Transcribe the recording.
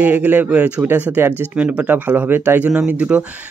গেলে ছবিটার সাথে অ্যাডজাস্টমেন্টটা ভালো হবে, তাই জন্য আমি দুটো।